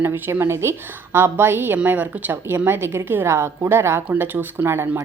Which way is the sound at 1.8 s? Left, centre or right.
Right.